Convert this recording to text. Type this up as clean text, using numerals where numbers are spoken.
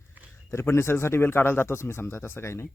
तरी पण निसर्गासाठी वेळ काढायला जातोच मी समजा, तसं काही नाही.